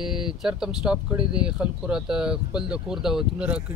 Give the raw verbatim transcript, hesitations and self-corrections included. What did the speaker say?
چرته هم سټاپ کړی دی، خلکو راته خپل د کور دعوتونه راکړي.